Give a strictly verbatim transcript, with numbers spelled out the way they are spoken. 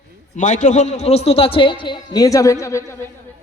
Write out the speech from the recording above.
Microphone প্রস্তুত আছে, নিয়ে যাবেন।